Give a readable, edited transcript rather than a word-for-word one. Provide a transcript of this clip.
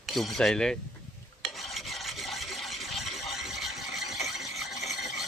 จุ่มใส่เลย